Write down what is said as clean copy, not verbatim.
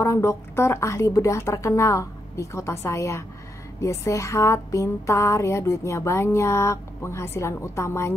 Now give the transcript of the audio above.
Dokter ahli bedah terkenal di kota saya. Dia sehat, pintar, ya, duitnya banyak, penghasilan utamanya.